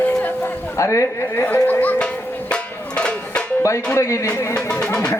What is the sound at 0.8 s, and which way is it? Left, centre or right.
Speech, left.